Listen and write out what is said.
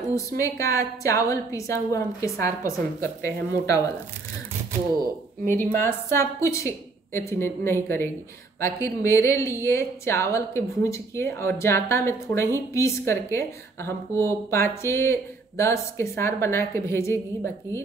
उसमें का चावल पीसा हुआ हम केसार पसंद करते हैं, मोटा वाला। तो मेरी माँ सब कुछ एथी नहीं करेगी, बाकी मेरे लिए चावल के भूंज के और जाता में थोड़ा ही पीस करके हमको 5-10 केसार बना के भेजेगी। बाकी।